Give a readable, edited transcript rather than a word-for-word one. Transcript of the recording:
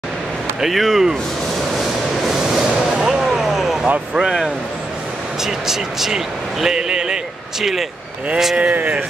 Hey you! Oh. My friends. Chi, chi, chi, le, le, le, Chile. Yeah.